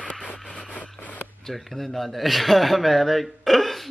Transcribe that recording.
Jerking and not there. Manic.